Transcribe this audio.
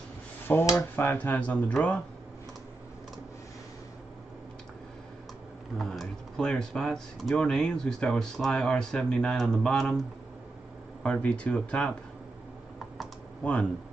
4, 5 times on the draw. Here's the player spots. Your names. We start with Sly R79 on the bottom, Art V2 up top. 1,